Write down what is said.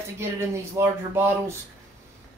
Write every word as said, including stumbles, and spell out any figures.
To get it in these larger bottles.